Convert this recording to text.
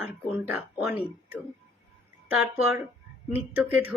আর কোনটা অনিত্য। তারপর নিত্যকে।